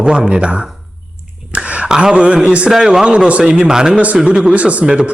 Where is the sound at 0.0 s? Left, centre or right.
Right.